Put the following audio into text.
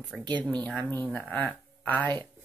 Forgive me. I mean, I